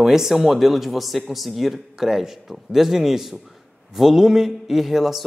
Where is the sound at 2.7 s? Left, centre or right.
Centre.